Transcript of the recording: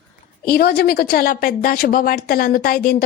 ఈ రోజు మీకు చాలా పెద్ద శుభవార్తలు అందుతాయి. దీంతో